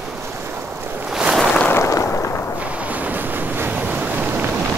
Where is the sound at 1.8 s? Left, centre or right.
Left.